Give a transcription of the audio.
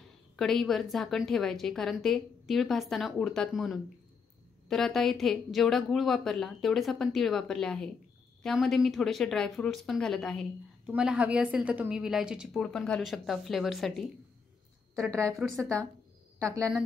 कढईवर झाकण ठेवायचे, कारण ते तीळ भाजताना उडतात म्हणून. तर आता इथे जेवढा गूळ वापरला तेवढेच आपण तीळ वापरले आहे. त्यामध्ये मी थोडेसे ड्रायफ्रूट्स पण घालत आहे. तुम्हाला हवी असेल तर तुम्ही विलायचीची पूड पण घालू शकता फ्लेवरसाठी. तर ड्रायफ्रूट्स आता टाकल्यानंतर.